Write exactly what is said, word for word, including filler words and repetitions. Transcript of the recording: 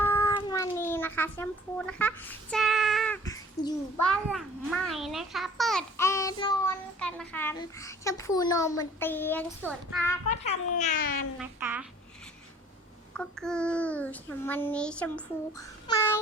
นวันนี้นะคะแชมพูนะคะ จะ อยู่บ้านหลังใหม่นะคะ เปิดแอร์นอนกันนะคะแชมพูนอนบนเตียงส่วนตาก็ทำงานนะคะ ก็คือวันนี้แชมพูไม่